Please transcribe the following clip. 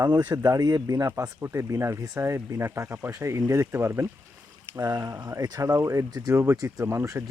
বাংলাদেশে দাঁড়িয়ে বিনা পাসপোর্টে, বিনা ভিসায়, বিনা টাকা পয়সায় ইন্ডিয়া দেখতে পারবেন। এছাড়াও এর যে জীববৈচিত্র্য, মানুষের।